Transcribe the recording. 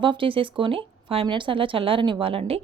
Of చేసేసుకొని 5 minutes అలా చల్లారనివ్వాలండి.